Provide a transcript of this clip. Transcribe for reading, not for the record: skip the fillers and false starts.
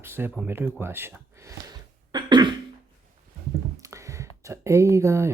값의 범위를 구하시오. 자, A가